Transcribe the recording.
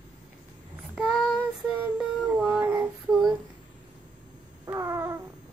Stars in the waterfall.